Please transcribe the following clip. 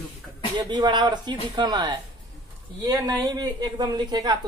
ये बी बराबर सी दिखाना है। ये नहीं भी एकदम लिखेगा तो।